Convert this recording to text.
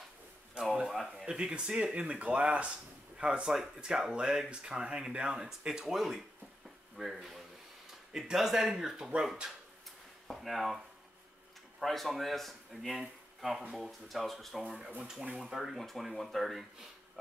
Oh, I can't. If you can see it in the glass, how it's like it's got legs kind of hanging down. It's oily. Very oily. It does that in your throat. Now, price on this, again, comparable to the Talisker Storm. Yeah, 120, 130. 120, 130.